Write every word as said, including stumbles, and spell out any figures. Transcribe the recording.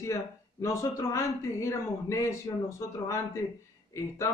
Nosotros antes éramos necios, nosotros antes estábamos